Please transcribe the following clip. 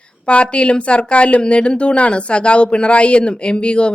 പാർട്ടിയിലും സർക്കാരിലും നെടുംതൂണാണ് സഖാവ് പിണറായിയെന്നും MV.